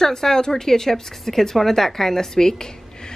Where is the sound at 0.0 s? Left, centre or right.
Centre.